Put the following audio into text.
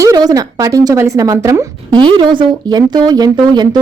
ఈ రోజున పాటించవలసిన మంత్రం. ఈ రోజు ఎంతో ఎంతో ఎంతో.